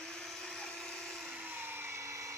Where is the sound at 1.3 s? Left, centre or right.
Right.